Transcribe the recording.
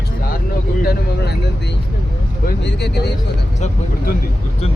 సార్ను గుట్టను మమ్మల్ని అందరినీ మీదకి. గుర్తుంది, గుర్తుంది.